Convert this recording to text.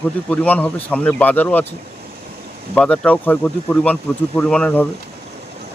ক্ষতির পরিমাণ হবে। সামনে বাজারও আছে, বাজারটাও ক্ষয়ক্ষতির পরিমাণ প্রচুর পরিমাণের হবে।